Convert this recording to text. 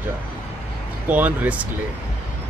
जाए, कौन रिस्क ले?